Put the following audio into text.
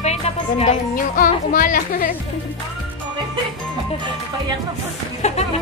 Gandahan nyo. Ah, kumalat. Okay. Paiyak na po.